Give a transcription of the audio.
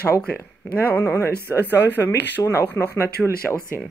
Schaukel. Ne? Und es soll für mich schon auch noch natürlich aussehen.